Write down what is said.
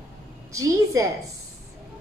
Jesus.